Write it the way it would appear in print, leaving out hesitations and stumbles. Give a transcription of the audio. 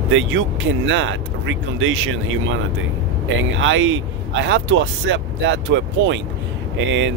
That you cannot recondition humanity. And I have to accept that to a point. And